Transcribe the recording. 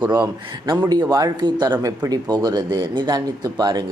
நம்முடைய வாழ்க்கை தரம் எப்படி போகிறது? நிதானித்து பாருங்கள்.